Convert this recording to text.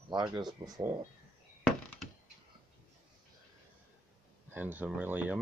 lagers before, and some really yummy.